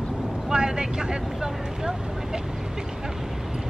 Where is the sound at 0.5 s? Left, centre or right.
Right.